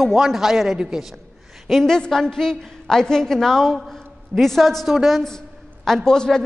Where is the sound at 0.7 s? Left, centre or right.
Centre.